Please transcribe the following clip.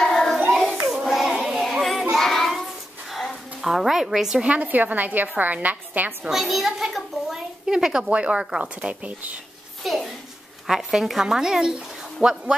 This way and that. All right, raise your hand if you have an idea for our next dance move. I need to pick a boy. You can pick a boy or a girl today, Paige. Finn. All right, Finn, come on in. What